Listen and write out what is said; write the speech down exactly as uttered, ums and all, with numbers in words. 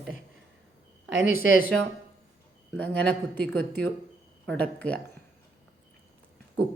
അതിന് ശേഷം ഇങ്ങനെ കുത്തി കൊത്തി ഉടക്കുക.